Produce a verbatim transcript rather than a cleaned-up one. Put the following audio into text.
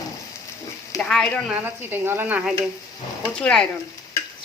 Iron আনা cheating না হয় দে, প্রচুর আয়রন।